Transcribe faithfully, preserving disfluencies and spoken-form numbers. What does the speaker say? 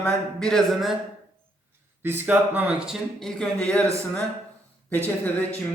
Ben birazını riske atmamak için ilk önce yarısını peçetede çimdim.